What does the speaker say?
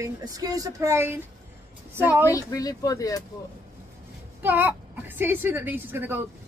Excuse the plane. So we live by the airport. But I can see soon that Lisa's going to go.